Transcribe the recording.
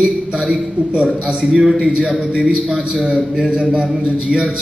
તારીખ ઉપર આ સિનિયોરિટી જે આપણો 23/5/2012નો જે જીઆર.